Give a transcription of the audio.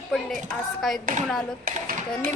पडले, आज सकाळी धुवून आलो तर.